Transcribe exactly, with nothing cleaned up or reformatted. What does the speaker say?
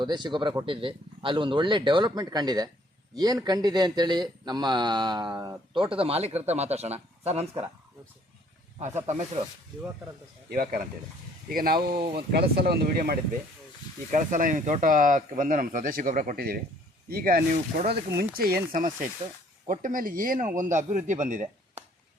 ಸ್ವದೇಶಿ ಗೊಬ್ಬರ ಕೊಟ್ಟಿದ್ವಿ. ಅಲ್ಲಿ ಒಂದು ಒಳ್ಳೆ ಡೆವಲಪ್ಮೆಂಟ್ ಕಂಡಿದೆ. ಏನು ಕಂಡಿದೆ ಅಂತೇಳಿ ನಮ್ಮ ತೋಟದ ಮಾಲೀಕರ ಹತ್ರ ಮಾತಾಡ್ಸೋಣ. ಸರ್, ನಮಸ್ಕಾರ. ಹಾಂ ಸರ್, ತಮ್ಮ ಹೆಸರು? ದಿವಾಕರ್ ಅಂತ ಸರ್. ದಿವಾಕರ್ ಅಂತೇಳಿ. ಈಗ ನಾವು ಒಂದು ಕಳೆದ ಸಲ ಒಂದು ವಿಡಿಯೋ ಮಾಡಿದ್ವಿ. ಈ ಕಳೆದ ಸಲ ನಿಮ್ಮ ತೋಟಕ್ಕೆ ಬಂದು ನಮ್ಮ ಸ್ವದೇಶಿ ಗೊಬ್ಬರ ಕೊಟ್ಟಿದ್ದೀವಿ. ಈಗ ನೀವು ಕೊಡೋದಕ್ಕೆ ಮುಂಚೆ ಏನು ಸಮಸ್ಯೆ ಇತ್ತು, ಕೊಟ್ಟ ಮೇಲೆ ಏನು ಒಂದು ಅಭಿವೃದ್ಧಿ ಬಂದಿದೆ?